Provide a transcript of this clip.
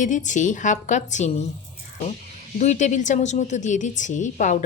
দিয়ে দিচ্ছি half cup চিনি, 2 টেবিল চামচ মতো দিয়ে দিচ্ছি পাউডার।